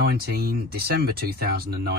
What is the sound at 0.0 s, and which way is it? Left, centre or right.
Speech, right.